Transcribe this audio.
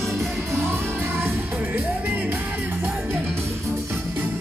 Everybody.